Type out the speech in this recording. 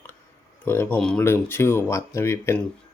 ตัวนี้ผมลืมชื่อวัดนะพี่เป็น